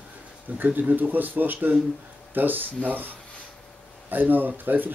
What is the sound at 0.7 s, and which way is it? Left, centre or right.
Speech, right.